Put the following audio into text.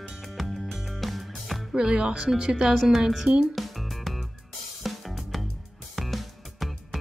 Really awesome, 2019.